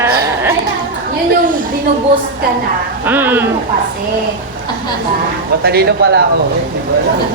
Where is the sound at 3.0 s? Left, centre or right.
Centre.